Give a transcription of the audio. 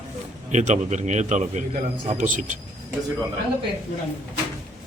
ஏத்தாப்புல போயிருங்க, ஏத்தாப்புல போயிருங்க, ஆப்போசிட். இந்த சைடு வந்துடுறேன். அங்கே போயிருங்க.